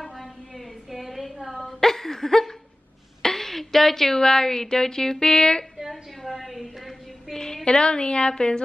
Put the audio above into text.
Here is getting old. Don't you worry, don't you fear. Don't you worry, don't you fear. It only happens.